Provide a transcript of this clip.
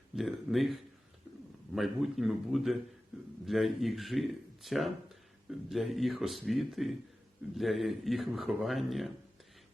Для них в майбутньому буде для їх життя, для їх освіти, для їх виховання.